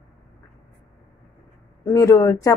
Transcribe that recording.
మీరు.